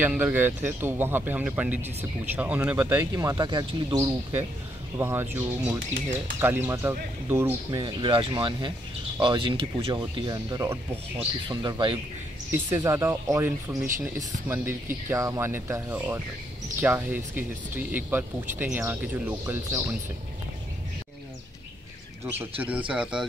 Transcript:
अंदर गए थे तो वहाँ पे हमने पंडित जी से पूछा, उन्होंने बताया कि माता के एक्चुअली दो रूप है। वहाँ जो मूर्ति है काली माता दो रूप में विराजमान है और जिनकी पूजा होती है अंदर, और बहुत ही सुंदर वाइब। इससे ज़्यादा और इन्फॉर्मेशन इस मंदिर की क्या मान्यता है और क्या है इसकी हिस्ट्री, एक बार पूछते हैं यहाँ के जो लोकल्स हैं उनसे। जो सच्चे दिल से आता है।